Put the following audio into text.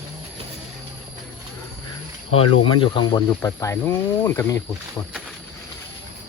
พอลูกมันอยู่ข้างบนอยู่ปลายๆนู้นก็มีผุดผุด